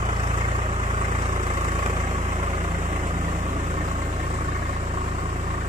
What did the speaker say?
(no speech)